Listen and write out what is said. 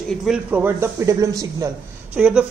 It will provide the PWM signal. So here the